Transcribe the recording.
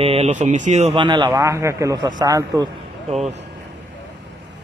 Los homicidios van a la baja, que los asaltos, los...